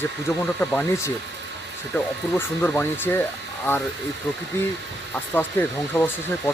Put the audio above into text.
যে পুজো মণ্ডপটা বানিয়েছে সেটা অপূর্ব সুন্দর বানিয়েছে। আর এই প্রকৃতি আস্তে আস্তে ধ্বংসাবশেষের পথে।